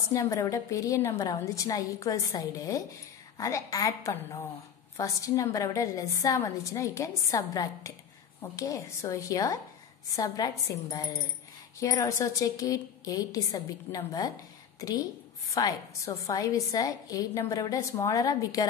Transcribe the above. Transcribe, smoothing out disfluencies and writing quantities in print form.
நம்பரை விட பெரிய நம்பராக வந்துச்சுன்னா ஈக்குவல் சைடு அதை ஆட் பண்ணணும். ஃபஸ்ட் நம்பரை விட லெஸ்ஸாக வந்துச்சுன்னா you can subtract. Okay, so here subtract symbol. Here also check it, 8 is a big number, 3, 5. So 5 is a 8 நம்பரை விட ஸ்மாலராக பிக்கரா?